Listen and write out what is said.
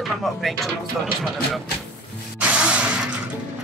Mamy ograniczoną zdolność manewrową.